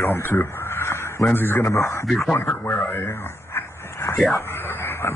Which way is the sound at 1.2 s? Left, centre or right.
Left.